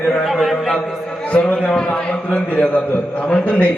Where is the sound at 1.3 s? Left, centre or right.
Centre.